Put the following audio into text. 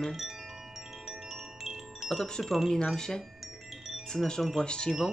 Oto przypomni nam się, co naszą właściwą.